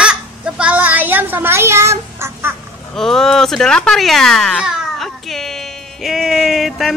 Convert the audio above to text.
Kepala ayam sama ayam. Oh, sudah lapar ya? Ya. Oke. Yeay, time.